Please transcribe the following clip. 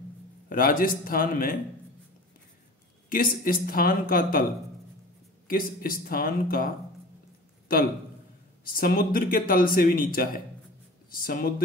राजस्थान में किस स्थान का तल, किस स्थान का तल समुद्र के तल से भी नीचा है? समुद्र।